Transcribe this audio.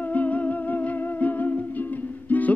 So.